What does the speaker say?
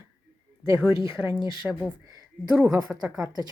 Де горіх раніше був. Друга фотокарточка.